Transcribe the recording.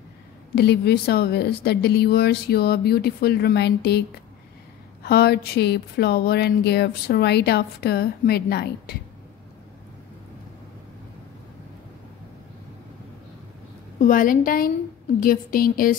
delivery service that delivers your beautiful romantic heart-shaped flower and gifts right after midnight. Valentine gifting is